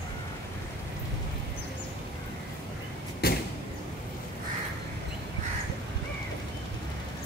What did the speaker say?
(no speech)